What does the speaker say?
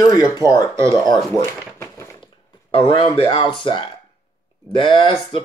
Interior part of the artwork around the outside. That's the